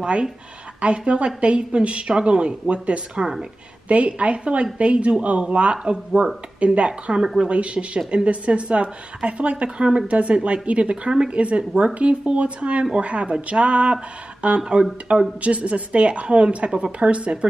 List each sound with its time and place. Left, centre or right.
0.0 s a woman's voice: right
6.9 s a woman's voice: right
14.6 s speech: centre
15.1 s speech: right